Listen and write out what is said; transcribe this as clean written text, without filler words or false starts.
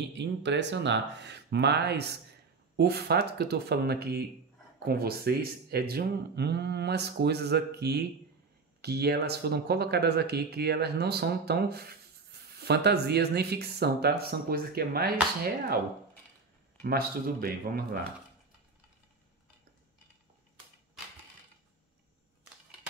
Impressionar. Mas o fato que eu estou falando aqui com vocês é de umas coisas aqui que elas foram colocadas aqui, que elas não são tão fantasias nem ficção, tá? São coisas que é mais real. Mas tudo bem, vamos lá.